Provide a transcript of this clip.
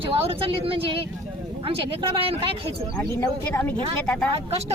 वावर चाललेत म्हणजे आमच्या लेकरा बाळांना काय खायचं? आधी नव्हतेच, आम्ही घेतलेत आता. कष्ट.